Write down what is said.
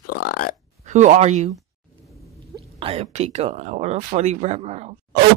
Who are you? I am Pico. I want a funny rap battle.